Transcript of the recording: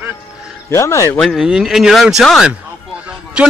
Yeah, mate, when in your own time.